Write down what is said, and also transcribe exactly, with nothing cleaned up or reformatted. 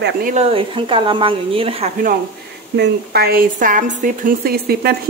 แบบนี้เลยทั้งกะละมังอย่างนี้เลยค่ะพี่น้องหนึ่งไปสามสิบถึงสี่สิบนาที